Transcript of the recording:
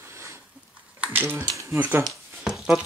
Давай немножко.